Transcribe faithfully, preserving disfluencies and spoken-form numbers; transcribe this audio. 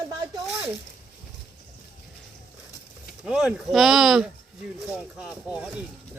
บ่าวโจน เงินคอ ยืนคองคาคอเขาอีก